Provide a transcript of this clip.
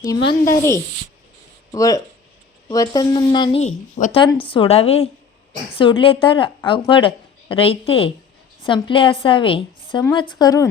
इमानदारी वतनदारांनी वतन सोडले तर अवघड रयते संपले असावे. समज करून.